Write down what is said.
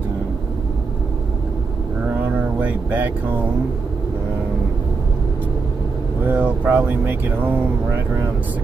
We're on our way back home. We'll probably make it home right around 6.